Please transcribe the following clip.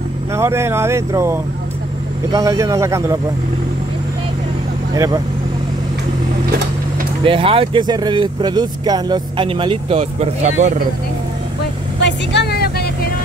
Mejor déjenlos adentro. ¿Qué están haciendo sacándolo, pues? Mire, pues. Dejad que se reproduzcan los animalitos, por favor. Pues sí, como lo que le quiero.